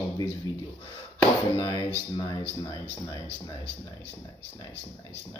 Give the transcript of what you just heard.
Of this video. Have a nice, nice, nice, nice, nice, nice, nice, nice, nice, nice.